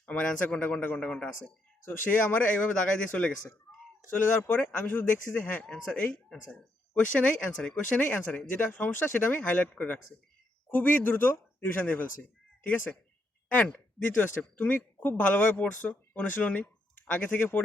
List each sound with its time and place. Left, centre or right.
0.0 s speech: left
1.9 s speech: left; by 3.3 s centre
3.7 s a sound: left
4.1 s speech: left
5.6 s speech: centre
7.9 s speech: left
13.5 s speech: left